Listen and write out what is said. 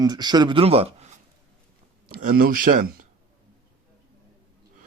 Şöyle bir durum var. Ennehu şen.